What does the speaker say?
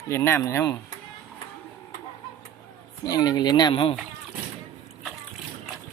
เล่นน้ำนี่เฮา ยังเล่นน้ำเฮา